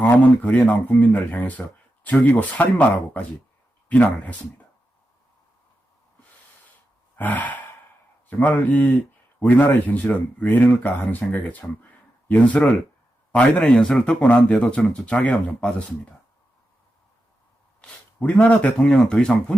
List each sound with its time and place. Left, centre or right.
0.0 s a man's voice: centre
7.2 s gasp: left
8.4 s a man's voice: centre
17.7 s speech: centre